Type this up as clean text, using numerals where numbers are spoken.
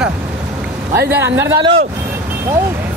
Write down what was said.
भाई जरा अंदर डालो।